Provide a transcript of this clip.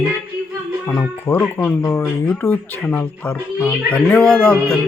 మనం కోరుకుంటూ YouTube channel తరఫున ధన్యవాదాలు.